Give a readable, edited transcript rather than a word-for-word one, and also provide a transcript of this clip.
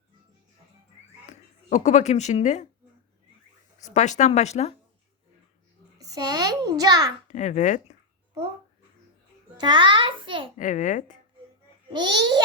Oku bakayım şimdi. Baştan başla. Senca. Evet. Bu. Tasi. Evet. Mia.